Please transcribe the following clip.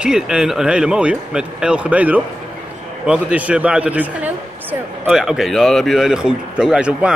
Zie je een hele mooie met LGB erop. Want het is buiten natuurlijk. Zo. Oh ja, oké, dan heb je een hele goed. Zo, hij is op.